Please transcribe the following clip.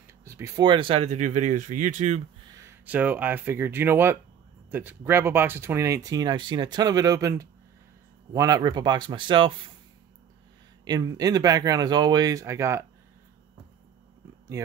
This is before I decided to do videos for YouTube. So I figured, you know what? Let's grab a box of 2019. I've seen a ton of it opened. Why not rip a box myself? In the background, as always, I got,